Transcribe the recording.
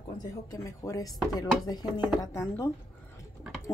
Aconsejo que mejor los dejen hidratando.